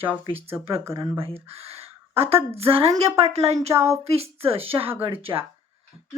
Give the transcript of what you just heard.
ऑफिसचं प्रकरण बाहेर. आता जरांगे पाटलांच्या ऑफिसचं शहागडच्या.